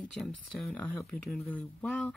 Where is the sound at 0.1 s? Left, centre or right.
Centre.